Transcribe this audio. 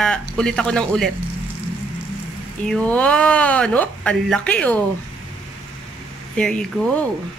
Ulit ako ng ulit. Yun. Oh, ang laki oh. There you go.